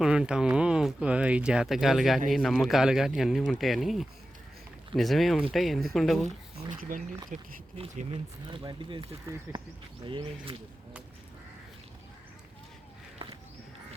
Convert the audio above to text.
ఉంటాము. ఈ జాతకాలు కానీ నమ్మకాలు కానీ అన్నీ ఉంటాయని. నిజమే ఉంటాయి, ఎందుకు ఉండవు? మంచి బండి చెత్త ఏమైంది సార్? బండి మీద చెత్త వేసి భయం ఏంటి సార్?